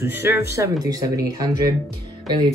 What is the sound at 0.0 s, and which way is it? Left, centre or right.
Speech, centre.